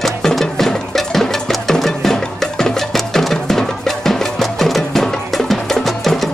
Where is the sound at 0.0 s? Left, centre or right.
Centre.